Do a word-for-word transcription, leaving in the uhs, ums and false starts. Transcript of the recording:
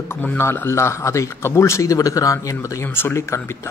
முன்னால் அல்லாஹ் அதை கபூல் செய்து விடுகிறான் என்பதையும் சொல்லி காண்பித்தார்.